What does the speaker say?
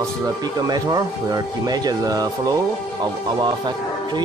The big metal will damage the floor of our factory.